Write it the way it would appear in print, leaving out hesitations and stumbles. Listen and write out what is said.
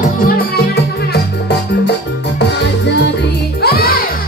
Jadi.